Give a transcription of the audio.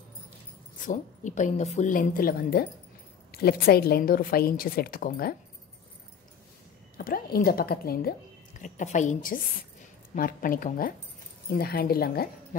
So இப்போ இந்த full லென்த்தில் வந்து லெஃப்ட் சைட்லேருந்து ஒரு 5 இன்ச்சஸ் எடுத்துக்கோங்க. அப்புறம் இந்த பக்கத்துலேருந்து கரெக்டாக 5 இன்ச்சஸ் மார்க் பண்ணிக்கோங்க. இந்த ஹேண்டில் அங்கே.